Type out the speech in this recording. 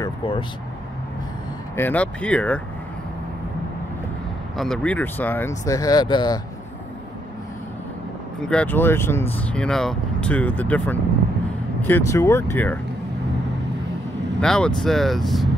Of course. And up here on the reader signs, they had congratulations, you know, to the different kids who worked here. Now it says